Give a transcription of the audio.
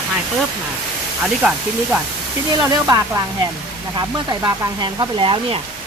ให้ปุ๊บมาเอานี่ก่อนชิ้นนี้ก่อนชิ้นนี้เราเรียกบาร์กลางแฮนด์นะครับ เมื่อใส่บาร์กลางแฮนด์เข้าไปแล้วเนี่ย